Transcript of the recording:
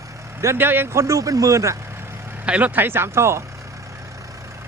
เดือนเดียวเองคนดูเป็นหมื่นอ่ะ ไอ้รถไถสามท่อ